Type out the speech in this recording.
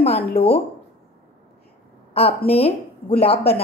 मान लो आपने गुलाब बना।